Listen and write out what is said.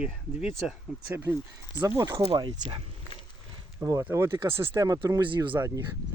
Дивіться, це, блін, завод ховається. Вот. А от яка система тормозів задніх.